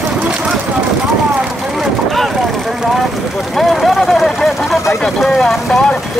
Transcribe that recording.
மூன்றாவதாக K. Pudupatti K. அம்பாள்.